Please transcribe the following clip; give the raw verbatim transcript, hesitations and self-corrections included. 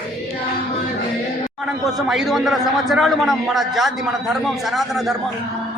నిర్మాణం కోసం ఐదు వందల సంవత్సరాలు మనం మన జాతి, మన ధర్మం, సనాతన ధర్మం.